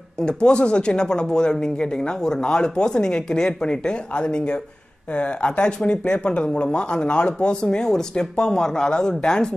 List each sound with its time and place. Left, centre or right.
0.2 s speech: centre